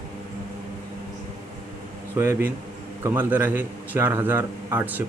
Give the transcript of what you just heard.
Soybean कमाल दर आहे 4800.